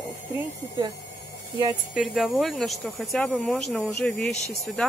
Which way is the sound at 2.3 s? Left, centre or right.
Centre.